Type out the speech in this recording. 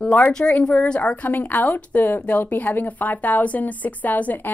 Larger inverters are coming out. They'll be having a 5,000, 6,000